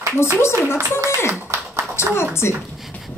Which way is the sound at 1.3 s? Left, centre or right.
Right.